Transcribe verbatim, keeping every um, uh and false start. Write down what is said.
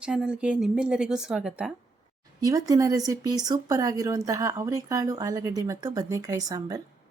ಚಾನಲ್ಗೆ ನಿಮ್ಮೆಲ್ಲರಿಗೂ ಸ್ವಾಗತ. ಇವತ್ತಿನ ರೆಸಿಪಿ ಸೂಪರ್ ಆಗಿರುವಂತಹ ಅವರೆಕಾಳು, ಆಲೂಗಡ್ಡೆ ಮತ್ತು ಬದನೆಕಾಯಿ ಸಾಂಬಾರ್.